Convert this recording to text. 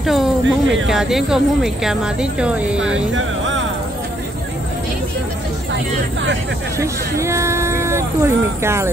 Cho mong mẹ cả tiếng cô mong mẹ cả mà đi cho ý xí xí tua đi mẹ cả.